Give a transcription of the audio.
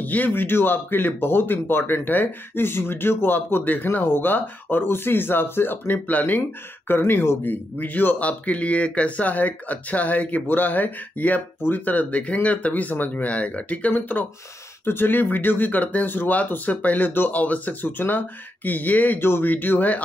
ये वीडियो आपके लिए बहुत इंपॉर्टेंट है। इस वीडियो को आपको देखना होगा और उसी हिसाब से अपनी प्लानिंग करनी होगी। वीडियो आपके लिए कैसा है, अच्छा है कि बुरा है, ये आप पूरी तरह देखेंगे तभी समझ में आएगा। ठीक है मित्रों, तो चलिए वीडियो की करते हैं शुरुआत। उससे पहले दो आवश्यक सूचना कि ये जो वीडियो है।